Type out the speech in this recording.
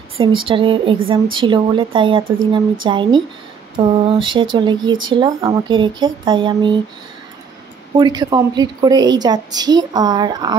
সেমিস্টারের এক্সাম ছিল বলে তাই এতদিন আমি যাইনি। তো সে চলে গিয়েছিল আমাকে রেখে, তাই আমি পরীক্ষা কমপ্লিট করে এই যাচ্ছি। আর